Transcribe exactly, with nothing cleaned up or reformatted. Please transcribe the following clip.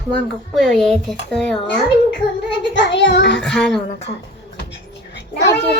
도망갔고요. 얘 됐어요. 나는 건너가요. 아, 가, 로나 가. 나는.